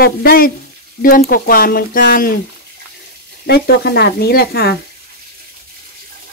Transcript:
บได้เดือนกว่าๆเหมือนกัน ได้ตัวขนาดนี้แหละค่ะ